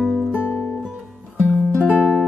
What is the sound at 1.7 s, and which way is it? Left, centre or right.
Music, left.